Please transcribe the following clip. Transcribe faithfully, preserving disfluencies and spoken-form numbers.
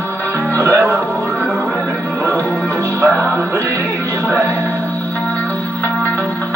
That old river knows about the man.